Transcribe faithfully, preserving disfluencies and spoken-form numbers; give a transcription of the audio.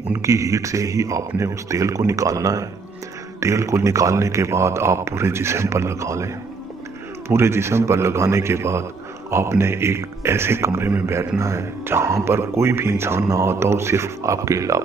उनकी हीट से ही आपने उस तेल को निकालना है। तेल को निकालने के बाद आप पूरे जिस्म पर लगा लें। पूरे जिस्म पर लगाने के बाद आपने एक ऐसे कमरे में बैठना है जहां पर कोई भी इंसान ना आता हो, सिर्फ आपके अलावा।